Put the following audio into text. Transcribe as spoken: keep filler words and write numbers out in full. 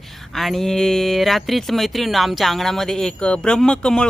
आणि रात्रीच मैत्रीण आमच्या अंगणामध्ये एक ब्रह्मकमळ.